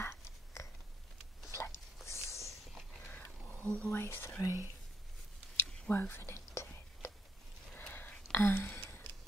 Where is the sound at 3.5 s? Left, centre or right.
Left.